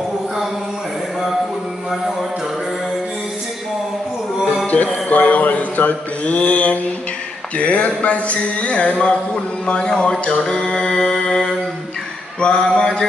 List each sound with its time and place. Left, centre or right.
5.0 s mantra: left
7.5 s speech: left
10.6 s music: centre
12.4 s a sound: left